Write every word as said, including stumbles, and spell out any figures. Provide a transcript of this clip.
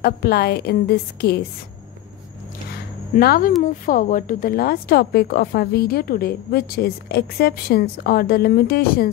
Apply in this case. Now we move forward to the last topic of our video today, which is exceptions or the limitations.